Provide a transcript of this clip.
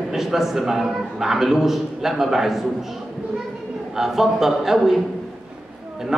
مش بس ما اعملوش، لا ما بعزوش. أفضل قوي ان.